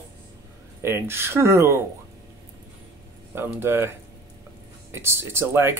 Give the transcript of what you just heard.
In and it's a leg.